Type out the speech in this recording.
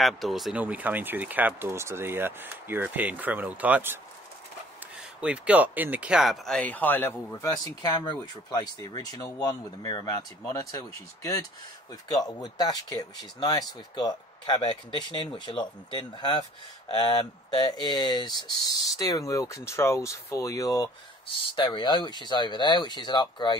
Cab doors. They normally come in through the cab doors to the European criminal types. We've got in the cab a high-level reversing camera, which replaced the original one with a mirror-mounted monitor, which is good. We've got a wood dash kit, which is nice. We've got cab air conditioning, which a lot of them didn't have. There is steering wheel controls for your stereo, which is over there, which is an upgrade.